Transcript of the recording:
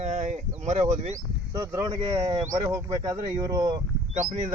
ಮೊರೆ ಹೋದ್ವಿ. ಸೊ ಡ್ರೋನ್ಗೆ ಮೊರೆ ಹೋಗಬೇಕಾದ್ರೆ ಇವರು ಕಂಪ್ನಿಯಿಂದ.